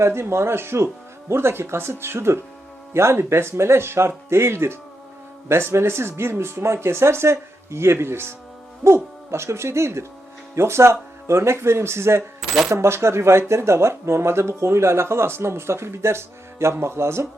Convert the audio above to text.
Verdiğim mana şu. Buradaki kasıt şudur. Yani besmele şart değildir. Besmelesiz bir Müslüman keserse yiyebilirsin. Bu başka bir şey değildir. Yoksa örnek vereyim size, zaten başka rivayetleri de var. Normalde bu konuyla alakalı aslında mustakil bir ders yapmak lazım.